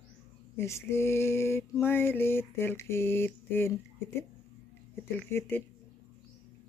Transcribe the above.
Sleep, my little kitten. Kitten? Little kitten.